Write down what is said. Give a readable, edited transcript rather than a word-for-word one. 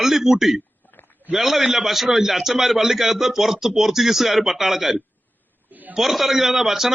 പള്ളി പൂട്ടി, വെള്ളമില്ല, ഭക്ഷണമില്ല. അച്ഛന്മാര് പള്ളിക്കകത്ത്, പുറത്ത് പോർച്ചുഗീസുകാരും പട്ടാളക്കാരും. പുറത്തിറങ്ങി വന്നാൽ ഭക്ഷണം.